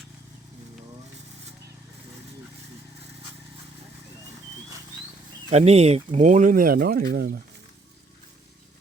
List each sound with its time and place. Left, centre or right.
5.5 s speech: right